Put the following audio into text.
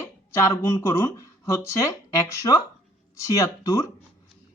4 গুণ করুন হচ্ছে 176।